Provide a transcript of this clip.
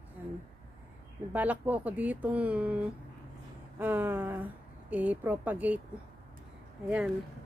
Ayan. May balak po ako ditong i-propagate. Ayan.